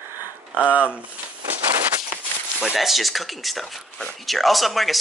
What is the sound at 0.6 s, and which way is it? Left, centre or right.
Speech, right.